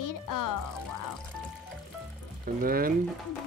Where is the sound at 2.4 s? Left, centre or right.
Centre.